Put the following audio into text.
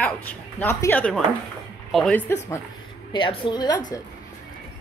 Couch. Not the other one. Always this one. He absolutely loves it.